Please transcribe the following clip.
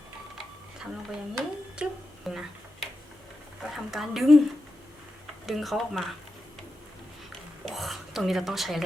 ทำลงไปอย่างนี้จึ๊บนะ ก็ทำการดึงเขาออกมา โอ้ตรงนี้เราต้องใช้